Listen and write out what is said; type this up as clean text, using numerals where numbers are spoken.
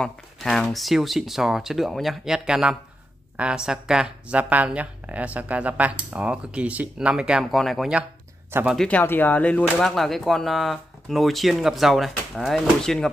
Hàng siêu xịn sò chất lượng nhá, SK5 Asaka Japan nhá. Đấy, Asaka Japan. Đó, cực kỳ xịn, 50k một con này có nhá. Sản phẩm tiếp theo thì lên luôn cho bác là cái con nồi chiên ngập dầu này. Đấy, nồi chiên ngập.